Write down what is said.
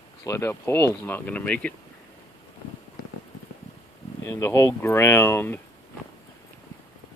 Looks like that pole's not gonna make it. And the whole ground.